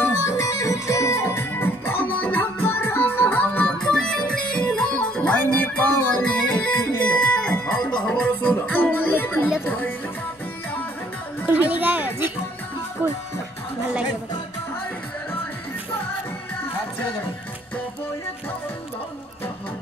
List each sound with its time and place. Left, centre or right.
0.2 s music: left
1.6 s music: left
3.7 s music: centre
5.4 s music: left
11.4 s music: right